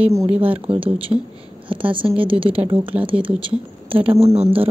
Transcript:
ମୁଢ଼ି ବାହାର କରିଦଉଛେଁ, ଆଉ ତାର୍ ସାଙ୍ଗେ ଦୁଇ ଦୁଇଟା ଢୋକଲା ଦେଇ ଦଉଛେଁ। ତ ଏଟା ମୋର୍ ନନ୍ଦର।